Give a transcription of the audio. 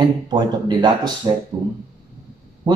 End point of the latus rectum.